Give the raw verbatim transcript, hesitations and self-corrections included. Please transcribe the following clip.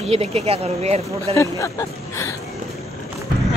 ये देख के क्या करोगे, एयरपोर्ट का देखेंगे।